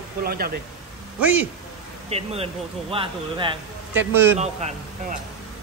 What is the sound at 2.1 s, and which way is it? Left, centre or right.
A man's voice, centre.